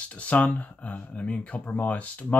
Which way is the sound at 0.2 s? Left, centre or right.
Left.